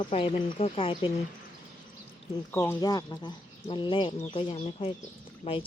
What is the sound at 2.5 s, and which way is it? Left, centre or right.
Speech, centre.